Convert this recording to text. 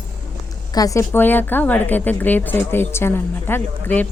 కాసేపు పోయాక వాడికైతే గ్రేప్స్ అయితే ఇచ్చానమాట. గ్రేప్స్.